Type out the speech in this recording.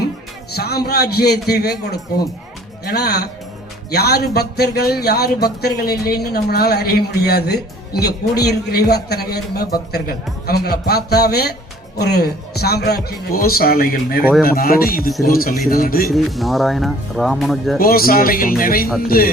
சாம்ராஜ்யத்தையே கொடுக்கும். ஏன்னா யாரு பக்தர்கள் யாரு பக்தர்கள் இல்லைன்னு நம்மளால் அறிய முடியாது. இங்க கூடியிருக்கிற அத்தனை பேருமே பக்தர்கள். அவங்கள பார்த்தாவே ஒரு சாம்ராஜ்யம். கோசாலைகள் நிறைந்த நாடு இது கோசலை நாடு. ஸ்ரீ நாராயண ராமானுஜ கோசாலைகள் நிறைந்து.